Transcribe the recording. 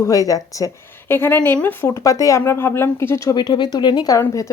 হয়ে যাচ্ছে। এখানে নেমে ফুটপাতেই আমরা ভাবলাম কিছু ছবি টবি তুলে নিই, কারণ ভেতরে।